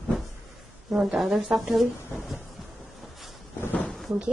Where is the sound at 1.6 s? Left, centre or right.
Centre.